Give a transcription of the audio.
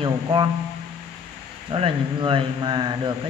Nhiều con. Đó là những người mà được.